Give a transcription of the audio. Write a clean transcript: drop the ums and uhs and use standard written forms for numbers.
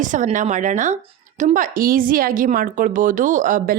ಪಾಯಸವನ್ನು ಮಾಡೋಣ. ತುಂಬ ಈಸಿಯಾಗಿ ಮಾಡ್ಕೊಳ್ಬೋದು. ಬೆಲ್ಲ.